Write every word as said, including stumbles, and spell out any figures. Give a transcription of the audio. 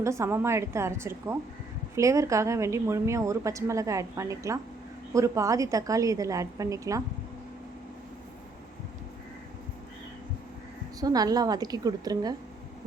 சமமாக எடுத்து அரைச்சிருக்கோம். ஃப்ளேவருக்காக வேண்டி முழுமையாக ஒரு பச்சை மிளகாய் ஆட் பண்ணிக்கலாம். ஒரு பாதி தக்காளி இதில் ஆட் பண்ணிக்கலாம். ஸோ நல்லா வதக்கி கொடுத்துருங்க.